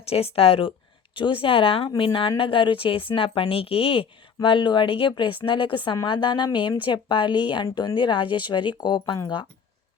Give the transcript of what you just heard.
చేస్తారు. చూశారా మీ నాన్నగారు చేసిన పనికి వాళ్ళు అడిగే ప్రశ్నలకు సమాధానం ఏం చెప్పాలి అంటుంది రాజేశ్వరి కోపంగా.